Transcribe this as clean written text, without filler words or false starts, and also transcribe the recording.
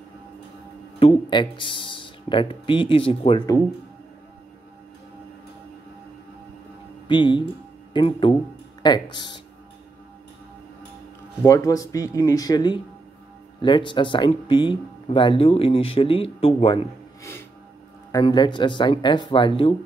to x, that P is equal to P into x. What was P initially? Let's assign P value initially to 1 and let's assign F value.